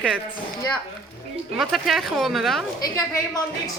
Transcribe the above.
Ja. Wat heb jij gewonnen dan? Ik heb helemaal niks.